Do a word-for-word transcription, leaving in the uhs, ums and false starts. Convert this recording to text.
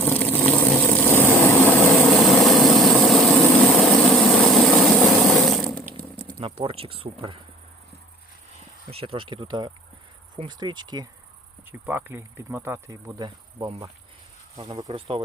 Напорчик супер. Ну, ще трошки тут фум стрічки чи паклі підмотати, і буде бомба. Можна використовувати.